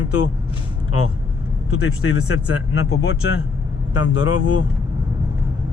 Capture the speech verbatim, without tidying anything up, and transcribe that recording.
O, tutaj przy tej wysepce na pobocze, tam do rowu.